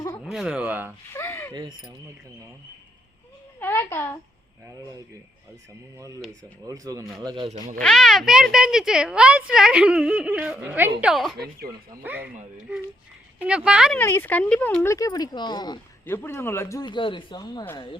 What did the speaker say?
உண்மையாலுமேவா? ஏய், செம்ம தங்கம். நல்லாக்கா? நல்லா இருக்கு. அது செம்ம மாடல், வோல்க்ஸ்வேகன் நல்ல கார், செம்ம கார். ஆ, பேர் தெரிஞ்சிச்சு, வோல்க்ஸ்வேகன் வென்டோ. வென்டோ செம்ம கார் மாதிரி. இங்க பாருங்க ப்ளீஸ், கண்டிப்பா உங்களுக்கே பிடிக்கும். எப்படி உங்க லக்ஸுரி கார் செம்ம.